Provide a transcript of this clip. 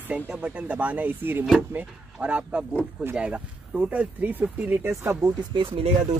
Centre button दबाना है इसी रिमोट में और आपका बूट खुल जाएगा। टोटल 350 लीटर्स का बूट स्पेस मिलेगा।